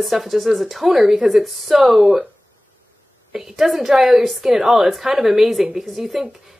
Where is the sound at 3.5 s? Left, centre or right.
Centre.